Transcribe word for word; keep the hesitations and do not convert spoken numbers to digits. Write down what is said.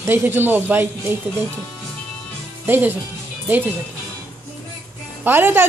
Deita de novo, vai. Deita, deita. Deita, Joaquim. Deita, Joaquim. Olha,